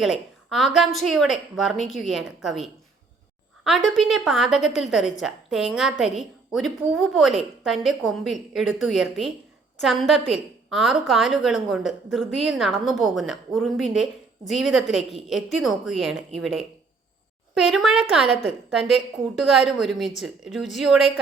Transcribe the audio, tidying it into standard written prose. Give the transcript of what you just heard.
ആകാംക്ഷയോടെ വർണ്ണിക്കുകയാണ് കവി. അടുപ്പിന്റെ പാതകത്തിൽ തെറിച്ച തേങ്ങാത്തരി ഒരു പൂവ് പോലെ തന്റെ കൊമ്പിൽ എടുത്തുയർത്തി ചന്തത്തിൽ ആറു കാലുകളും കൊണ്ട് ധൃതിയിൽ നടന്നു പോകുന്ന ഉറുമ്പിന്റെ ജീവിതത്തിലേക്ക് എത്തി നോക്കുകയാണ് ഇവിടെ. പെരുമഴക്കാലത്ത് തന്റെ കൂട്ടുകാരുമൊരുമിച്ച് രുചിയോടെ.